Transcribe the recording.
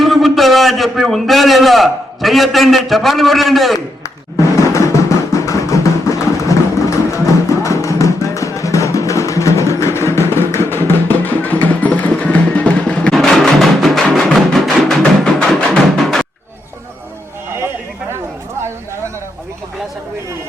గుర్తుందా అని చెప్పి ఉందా లేదా? చెయ్యొద్దండి, చప్పట్లు కొట్టండి.